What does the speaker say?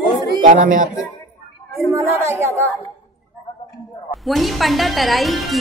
क्या नाम है आपका? निर्मला यादव। वहीं पंडा तराई की।